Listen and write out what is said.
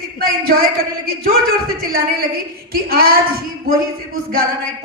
इतना एंजॉय करने लगी, जोर जोर से चिल्लाने लगी कि आज ही वही सिर्फ उस गाला नाइट।